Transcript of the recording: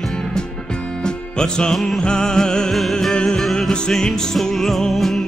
But somehow it seems so long.